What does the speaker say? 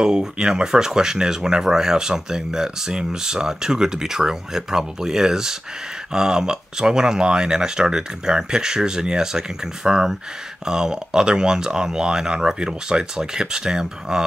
So, you know, my first question is, whenever I have something that seems too good to be true, it probably is. So I went online and I started comparing pictures, and yes, I can confirm other ones online on reputable sites like HipStamp.